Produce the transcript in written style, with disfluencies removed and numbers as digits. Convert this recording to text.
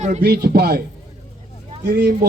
বীজ পায়। তিনি।